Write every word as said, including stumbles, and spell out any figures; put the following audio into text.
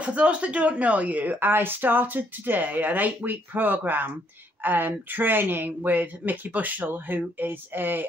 For those that don't know you, I started today an eight-week programme um, training with Mickey Bushell, who is a